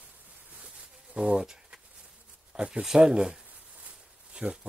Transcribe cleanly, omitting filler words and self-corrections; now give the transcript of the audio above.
Вот. Официально. Сейчас.